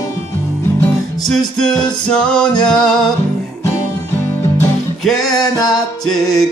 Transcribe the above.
Sister Sonia cannot take.